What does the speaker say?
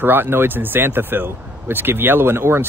Carotenoids and xanthophyll, which give yellow and orange